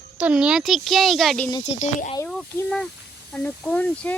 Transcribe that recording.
તો ત્યાંથી ક્યાંય ગાડી નથી, તો એ આવ્યો કીમાં અને કોણ છે?